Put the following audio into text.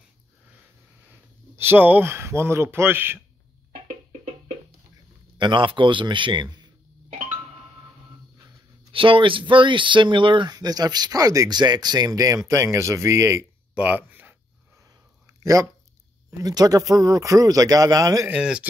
So, one little push, and off goes the machine. So it's very similar. It's probably the exact same damn thing as a V8, but yep. We took it for a cruise. I got on it, and it's